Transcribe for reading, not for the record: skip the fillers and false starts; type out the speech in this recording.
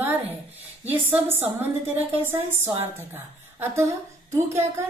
है, ये सब संबंध तेरा कैसा है? स्वार्थ का। अतः तू क्या कर?